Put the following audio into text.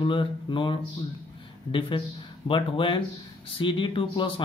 No defect. But when Cd2 plus